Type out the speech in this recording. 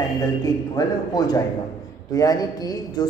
Angle के equal हो जाएगा। तो यानी कि जो